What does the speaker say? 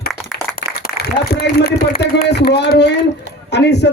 ह्या प्राईजमध्ये प्रत्येक वेळेस वाढ होईल आणि.